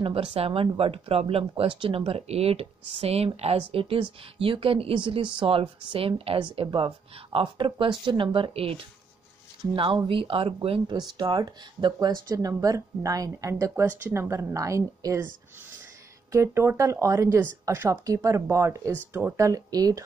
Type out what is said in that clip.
Number 7 word problem. Question number 8 same as it is, you can easily solve same as above. After question number 8, now we are going to start the question number 9, and the question number 9 is कि total oranges a shopkeeper bought is total.